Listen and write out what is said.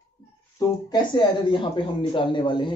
तो कैसे एरर यहाँ पे हम निकालने वाले हैं।